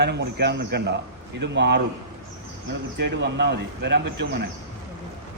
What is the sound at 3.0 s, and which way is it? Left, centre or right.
Speech, right.